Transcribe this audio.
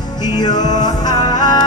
Your